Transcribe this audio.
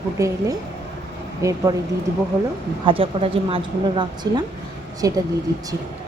ফুটে এলে এরপরে দিয়ে দিব হলো ভাজা করা যে মাছগুলো রাখছিলাম সেটা দিয়ে দিচ্ছি।